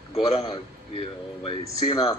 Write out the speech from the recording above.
Gorana, sina.